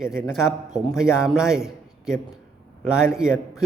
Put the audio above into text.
เกตเห็นนะครับ ผมพยายามไล่เก็บรายละเอียดเพื่อ